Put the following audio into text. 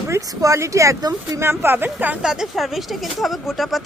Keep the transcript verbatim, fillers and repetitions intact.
Fabrics quality একদম premium পাবেন, কারণ তাদের ফ্যাব্রিক্সটা কিন্তু হবে গোটাপাতি।